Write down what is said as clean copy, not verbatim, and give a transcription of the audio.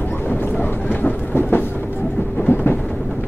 (no speech)